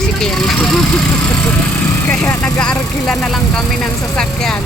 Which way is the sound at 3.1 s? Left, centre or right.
Centre.